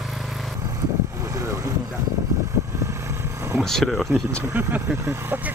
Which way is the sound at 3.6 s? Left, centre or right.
Centre.